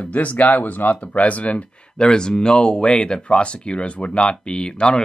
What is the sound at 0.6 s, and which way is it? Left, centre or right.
Speech, left.